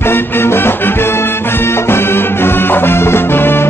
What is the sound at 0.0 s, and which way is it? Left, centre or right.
Music, left.